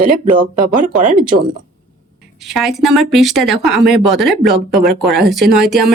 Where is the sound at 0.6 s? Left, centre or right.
Right.